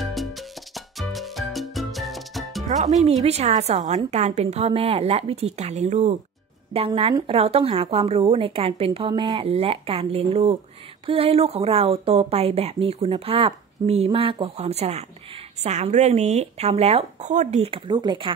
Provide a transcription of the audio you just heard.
เพราะไม่มีวิชาสอนการเป็นพ่อแม่และวิธีการเลี้ยงลูก ดังนั้นเราต้องหาความรู้ในการเป็นพ่อแม่และการเลี้ยงลูก เพื่อให้ลูกของเราโตไปแบบมีคุณภาพ มีมากกว่าความฉลาด 3 เรื่องนี้ทำแล้วโคตรดีกับลูกเลยค่ะ